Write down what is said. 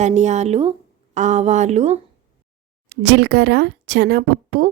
ధనియాలు, ఆవాలు, జీలకర్ర, శనగపప్పు.